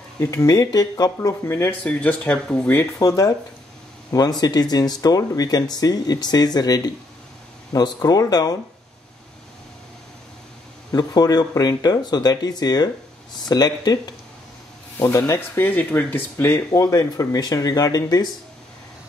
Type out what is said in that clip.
It may take a couple of minutes, so you just have to wait for that. Once it is installed, we can see it says ready. Now scroll down, look for your printer. So that is here, select it. On the next page, it will display all the information regarding this.